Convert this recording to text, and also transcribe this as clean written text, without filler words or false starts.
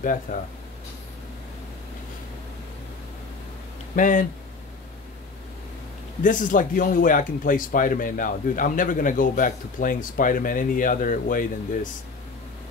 Better. Man, this is like the only way I can play Spider-Man now, dude. I'm never gonna go back to playing Spider-Man any other way than this.